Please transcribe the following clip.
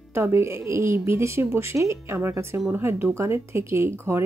তবে এই বিদেশে বসে আমার কাছে মনে হয় দোকানের থেকে ঘরে।